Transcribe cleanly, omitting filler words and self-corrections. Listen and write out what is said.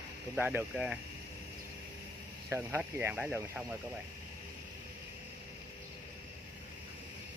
Cũng đã được sơn hết cái dàn đáy lường xong rồi các bạn.